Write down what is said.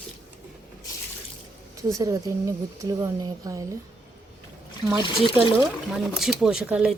చూసారు కదా ఎన్ని గుత్తులుగా ఉన్నాయి కాయలు. మజ్జిగలో మంచి పోషకాలు.